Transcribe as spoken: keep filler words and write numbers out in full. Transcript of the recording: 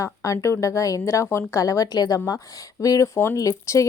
అంటూ ఉండగా, ఇందిరా ఫోన్ కలవట్లేదమ్మా, వీడు ఫోన్ లిఫ్ట్ చేయ.